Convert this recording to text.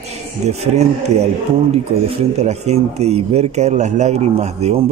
De frente al público, de frente a la gente y ver caer las lágrimas de hombres.